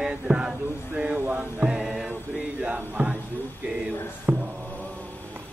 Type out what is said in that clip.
Pedra do seu anel brilha mais do que o sol.